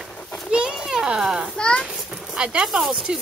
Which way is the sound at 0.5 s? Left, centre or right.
Centre.